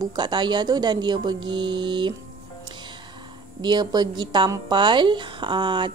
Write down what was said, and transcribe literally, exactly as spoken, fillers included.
Buka tayar tu dan dia pergi dia pergi tampal uh,.